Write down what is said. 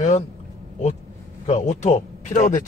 그러니까 auto P라고 됐죠.